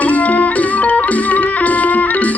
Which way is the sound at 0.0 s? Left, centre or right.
Left.